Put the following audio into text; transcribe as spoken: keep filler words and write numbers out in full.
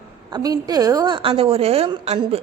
அப்படின்ட்டு அந்த ஒரு அன்பு.